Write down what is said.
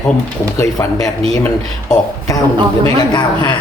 เพราะผมเคยฝันแบบนี้มันออก 91 หรือไม่ก็ 95